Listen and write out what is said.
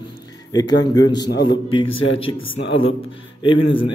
Ekran görüntüsünü alıp bilgisayar çıktısını alıp evinizin